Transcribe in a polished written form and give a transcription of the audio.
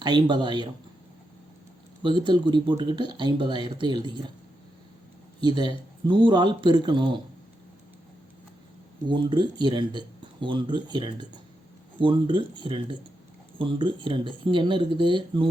50,000. வகுத்தல் குறி போட்டுக்கிட்டு 50,000 எழுதிக்கிறேன். இதை 100ஆல் பெருக்கணும். 1 2 1 2 1 2 1 2. இங்கே என்ன இருக்குது?